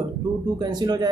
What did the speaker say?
2 2 cancel हो जाएगा।